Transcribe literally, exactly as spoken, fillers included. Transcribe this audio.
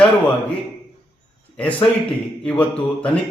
ವಿಚಾರವಾಗಿ S I T ಇವತ್ತು ತನಿಖೆ.